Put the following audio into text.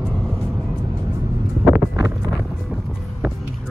Here